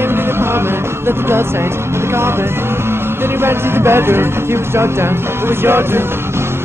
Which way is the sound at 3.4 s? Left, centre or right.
Right.